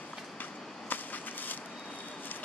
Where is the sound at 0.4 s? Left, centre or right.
Left.